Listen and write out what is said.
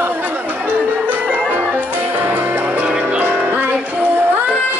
I feel.